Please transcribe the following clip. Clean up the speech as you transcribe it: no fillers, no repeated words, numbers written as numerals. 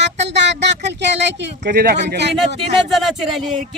दाखल केलंय की. कधी दाखल केलं? तीनच जणाची राहिली.